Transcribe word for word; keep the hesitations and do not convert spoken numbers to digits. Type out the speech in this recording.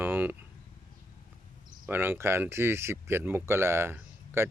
อง วันอังคารที่ สิบเจ็ด มกราก็